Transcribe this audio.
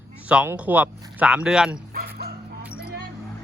2 ขวบ 3 เดือน 3 เดือน